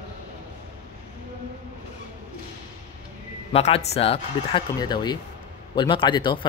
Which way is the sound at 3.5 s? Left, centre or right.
Centre.